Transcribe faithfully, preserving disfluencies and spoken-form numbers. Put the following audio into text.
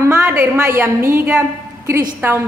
Amada irmã e amiga Cristão.